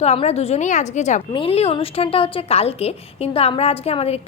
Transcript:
তো আমরা দুজনেই আজকে যাব। মেনলি অনুষ্ঠানটা হচ্ছে কালকে, কিন্তু আমরা আজকে আমাদের একটু